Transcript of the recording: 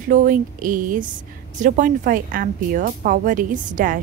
Flowing is 0.5 ampere, power is dash.